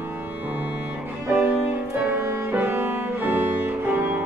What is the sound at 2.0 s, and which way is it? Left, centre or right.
Music, right.